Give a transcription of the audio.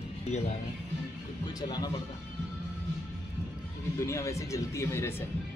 चला रहे हैं। खुद को चलाना पड़ता क्योंकि दुनिया वैसे जलती है मेरे से।